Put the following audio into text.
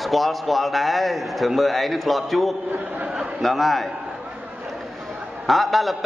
ស្គាល់ដែរ ធ្វើមើលឯងនឹងធ្លាប់ជួបហ្នឹងហើយ។ ហើយដល់។